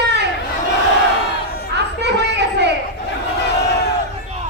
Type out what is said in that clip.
আস্তে হয়ে গেছে।